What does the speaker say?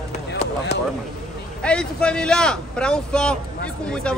Aquela forma. É isso, família. Pra um só e com muita